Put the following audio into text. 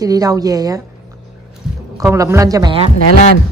Đi đâu về á? Con lụm lên cho mẹ, lẹ lên.